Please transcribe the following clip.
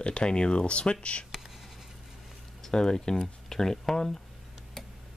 A tiny little switch, so that I can turn it on.